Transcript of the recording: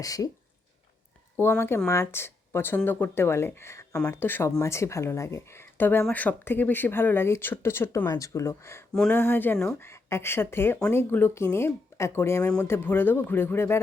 আসি। ও আমাকে মাছ পছন্দ করতে বলে। আমার তো সব মাছই ভালো লাগে, তবে আমার সবথেকে বেশি ভালো লাগে এই ছোট্ট ছোট্ট মাছগুলো। মনে হয় যেন একসাথে অনেকগুলো কিনে অ্যাকোয়ারিয়ামের মধ্যে ভরে দেবো, ঘুরে ঘুরে বেড়াবো।